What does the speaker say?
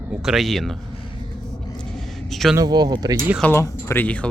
Україну. Що нового приїхало? Приїхало.